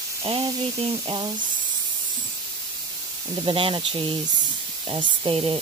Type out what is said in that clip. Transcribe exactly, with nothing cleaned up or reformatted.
Everything else, and the banana trees, as stated.